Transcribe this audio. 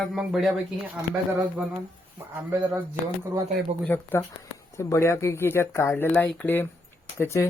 मग बढियापैकी आंब्याचा रस बनवून मग आंब्याचा रस जेवण करू. आता हे बघू शकता, ते बढियापैकी याच्यात काढलेला आहे इकडे त्याचे.